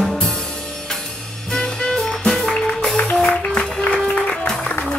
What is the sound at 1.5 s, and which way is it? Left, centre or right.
Music, centre.